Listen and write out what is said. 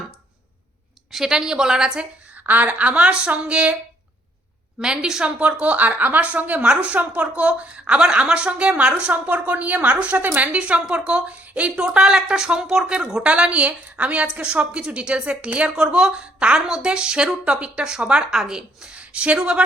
সেটা নিয়ে বলার আছে। আর আমার সঙ্গে ম্যান্ডির সম্পর্ক, আর আমার সঙ্গে মারুর সম্পর্ক, আবার আমার সঙ্গে মারুর সম্পর্ক নিয়ে মারুর সাথে ম্যান্ডির সম্পর্ক, এই টোটাল একটা সম্পর্কের ঘোটালা নিয়ে আমি আজকে সব কিছু ডিটেলসে ক্লিয়ার করব। তার মধ্যে শেরুর টপিকটা সবার আগে। শেরু বাবার।